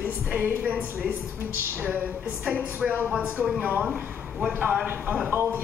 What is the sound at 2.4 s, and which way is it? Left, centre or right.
A woman's voice, right.